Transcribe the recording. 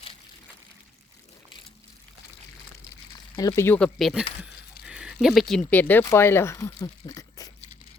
ให้เราไปอยู่กับเป็ด อย่าไปกินเป็ดเด้อปล่อยแล้ว